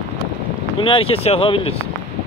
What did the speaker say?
Bunu herkes yapabilir.